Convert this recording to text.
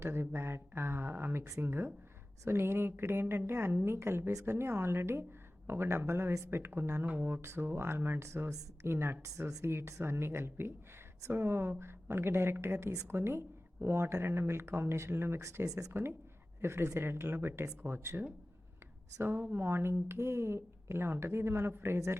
Bat ఆ mixing. So నేను ఇక్కడ ఏంటంటే అన్నీ కలిపేసుకొని ఆల్రెడీ ఒక డబ్బాలో వేసి పెట్టుకున్నాను. ఓట్స్, ఆల్మండ్స్, ఈ నట్స్, సీడ్స్ అన్నీ కలిపి. సో మనకి డైరెక్ట్గా తీసుకొని water and milk కాంబినేషన్లో మిక్స్ చేసేసుకొని రిఫ్రిజిరేటర్లో పెట్టేసుకోవచ్చు. సో మార్నింగ్కి ఇలా ఉంటుంది. ఇది మన ఫ్రీజర్.